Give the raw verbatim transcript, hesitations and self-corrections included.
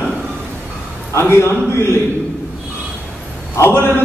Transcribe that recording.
அங்கே அன்பு இல்லை. அவள்.